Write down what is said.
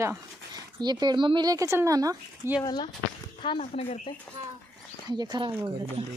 ये पेड़ मम्मी लेके चलना ना, ये वाला था ना अपने घर पे। हाँ। ये खराब हो गया था।